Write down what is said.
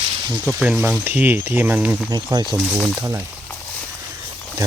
มันก็เป็นบางที่ที่มันไม่ค่อยสมบูรณ์เท่าไหร่ แต่